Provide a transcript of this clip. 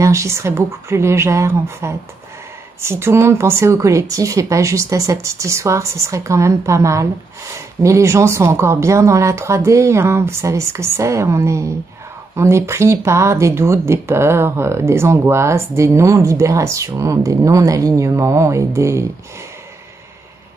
L'énergie serait beaucoup plus légère en fait. Si tout le monde pensait au collectif et pas juste à sa petite histoire, ce serait quand même pas mal. Mais les gens sont encore bien dans la 3D, hein, vous savez ce que c'est, on est pris par des doutes, des peurs, des angoisses, des non-libérations, des non-alignements et des...